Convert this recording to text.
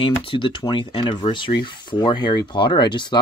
To the 20th anniversary for Harry Potter. I just thought